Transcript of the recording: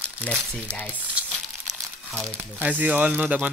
Let's see guys how it looks. As you all know, the